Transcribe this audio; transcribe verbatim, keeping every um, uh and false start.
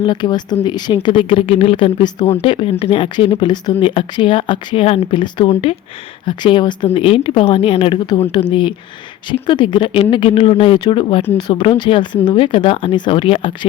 లోకి వస్తుంది. శంకు దగ్గర గిన్నెలు కనిపిస్తూ ఉంటే వెంటనే అక్షయ్ని పిలుస్తుంది. అక్షయ, అక్షయ అని పిలుస్తూ ఉంటే అక్షయ వస్తుంది. ఏంటి భవాని అని అడుగుతూ ఉంటుంది. శంకు దగ్గర ఎన్ని గిన్నెలు ఉన్నాయో చూడు, వాటిని శుభ్రం చేయాల్సింది నువ్వే కదా అని శౌర్య అక్షయ్.